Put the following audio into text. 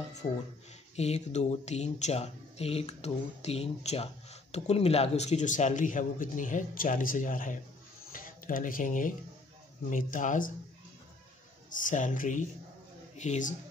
4, 1 2 3 4, 1 2 3 4। तो कुल मिला के उसकी जो सैलरी है वो कितनी है, 40,000 है। तो यहाँ लिखेंगे Mita's salary is.